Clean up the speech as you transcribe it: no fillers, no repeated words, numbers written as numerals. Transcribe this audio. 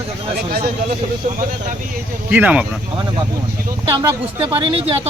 কি নাম আপনার? আমার নাম বাপি মন্ডল। আমরা বুঝতে পারিনি যে এত।